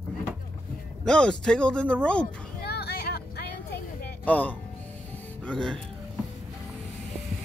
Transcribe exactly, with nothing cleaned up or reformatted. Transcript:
No, it's tangled in the rope. No, I, I, I untangled it. Oh. Okay.